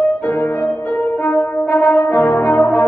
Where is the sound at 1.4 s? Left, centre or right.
Left.